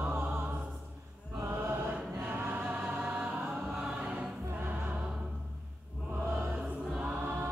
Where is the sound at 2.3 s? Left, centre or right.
Right.